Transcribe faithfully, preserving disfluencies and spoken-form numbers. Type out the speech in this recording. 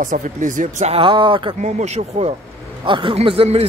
Ça fait plaisir. بصح هاكاك مومو، شوف خويا، هاكاك مازال.